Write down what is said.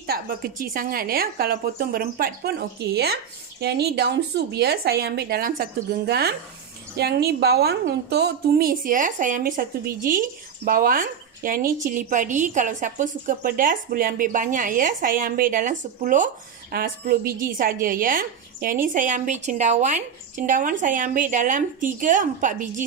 Tak berkecil sangat ya. Kalau potong berempat pun okey ya. Yang ni daun sup ya, saya ambil dalam satu genggam. Yang ni bawang untuk tumis ya. Saya ambil satu biji bawang. Yang ni cili padi, kalau siapa suka pedas boleh ambil banyak ya. Saya ambil dalam 10 biji saja ya. Yang ni saya ambil cendawan. Cendawan saya ambil dalam 3-4 biji.